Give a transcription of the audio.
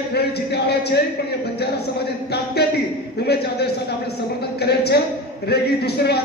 कोई जीतेवाळो छे, पण ये बंजारा समाज ताकतेती उमेश जाधव साथ आपण समर्थन करेल छे। रेगी दुसरो।